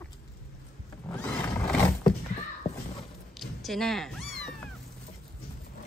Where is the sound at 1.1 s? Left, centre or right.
Centre.